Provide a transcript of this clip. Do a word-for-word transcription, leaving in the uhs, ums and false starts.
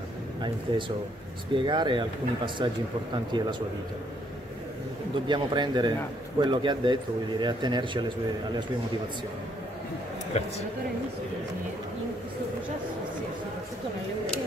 Ha inteso spiegare alcuni passaggi importanti della sua vita. Dobbiamo prendere quello che ha detto, voglio dire, e attenerci alle sue, alle sue motivazioni. Grazie. Senatore, mi scusi, in questo processo, sì, soprattutto nelle ultime